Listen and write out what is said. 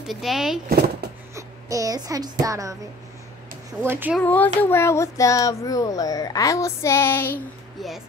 The day is, I just thought of it. Would you rule the world with the ruler? I will say yes.